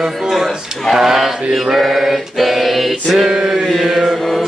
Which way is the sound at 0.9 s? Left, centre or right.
Centre.